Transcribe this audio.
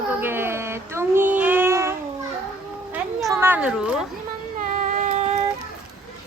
결국에 뚱이의 품 안으로. 다시 만나.